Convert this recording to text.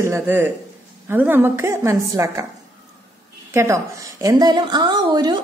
ഉള്ളത്. അത് നമുക്ക് മനസ്സിലാക്കാം കേട്ടോ. എന്തായാലും ആ ഒരു